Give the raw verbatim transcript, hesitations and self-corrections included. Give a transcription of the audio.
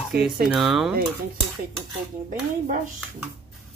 Porque senão... É, tem que ser feito um foguinho bem baixinho.